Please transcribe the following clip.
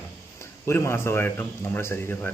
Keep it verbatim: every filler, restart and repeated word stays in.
ഒരു മാസമായിട്ടും നമ്മുടെ ശരീരഭാരം.